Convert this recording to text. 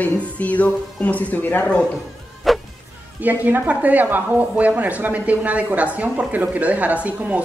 Vencido, como si se hubiera roto. Y aquí en la parte de abajo voy a poner solamente una decoración porque lo quiero dejar así como